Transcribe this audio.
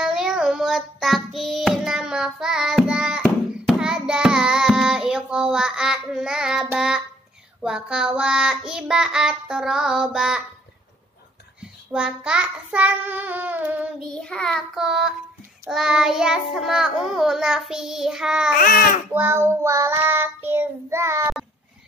Lil muttaqina mafaza hadaiqa wa a'naba wa kawaiba atraba wa ka'san dihaqa la yasma'una fiha lagwan wala kizzaba.